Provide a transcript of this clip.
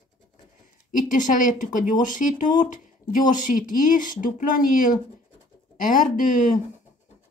Itt is elértük a gyorsítót, gyorsít is, dupla nyíl, erdő.